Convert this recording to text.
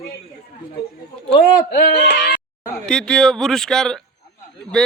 তৃতীয় পুরস্কার।